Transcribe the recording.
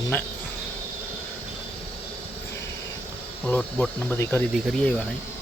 ને લોટ બોટ ને બધી ખરીદી કરી આવ્યા.